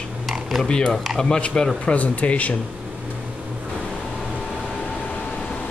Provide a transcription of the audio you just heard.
It'll be a much better presentation.